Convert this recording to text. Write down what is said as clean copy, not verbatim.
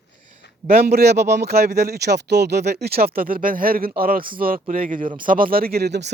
Ben buraya babamı kaybedeli 3 hafta oldu ve 3 haftadır ben her gün aralıksız olarak buraya geliyorum. Sabahları geliyordum.